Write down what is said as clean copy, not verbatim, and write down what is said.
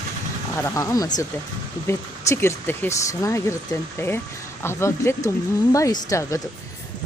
ಆರಾಮ್ ಅನಿಸುತ್ತೆ, ಬೆಚ್ಚಗಿರುತ್ತೆ, ಎಷ್ಟು ಚೆನ್ನಾಗಿರುತ್ತೆ ಅಂದರೆ ಆವಾಗಲೇ ತುಂಬ ಇಷ್ಟ ಆಗೋದು.